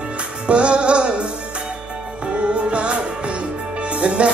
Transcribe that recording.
But a whole lot of pain. And that.